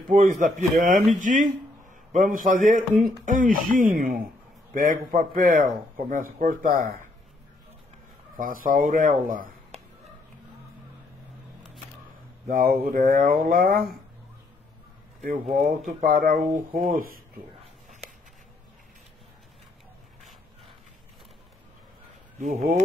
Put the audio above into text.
Depois da pirâmide, vamos fazer um anjinho. Pego o papel, começo a cortar. Faço a auréola. Da auréola, eu volto para o rosto. Do